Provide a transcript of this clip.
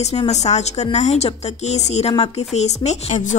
इसमें मसाज करना है जब तक कि ये सीरम आपके फेस में एब्जॉर्ब।